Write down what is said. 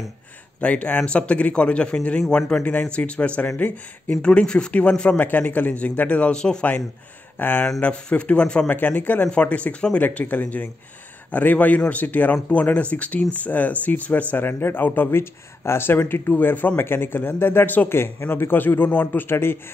Right? And Saptagiri College of Engineering, 129 seats were surrendering, including 51 from mechanical engineering. That is also fine. And 51 from mechanical and 46 from electrical engineering. Reva University, around 216 seats were surrendered, out of which 72 were from mechanical, and that's okay, you know, because you don't want to study